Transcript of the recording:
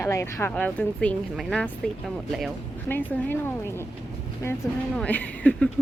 อะไรทาแล้วจริงๆ เห็นไหมหน้าซีดไปหมดแล้ว แม่ซื้อให้หน่อย แม่ซื้อให้หน่อย